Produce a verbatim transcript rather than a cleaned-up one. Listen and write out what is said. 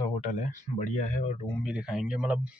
Hotel है, बढ़िया है। और रूम भी दिखाएंगे, मतलब।